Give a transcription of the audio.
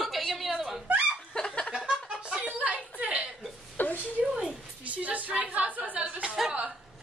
Okay, give me another one. She liked it. What is she doing? She just drank hot sauce out of a straw.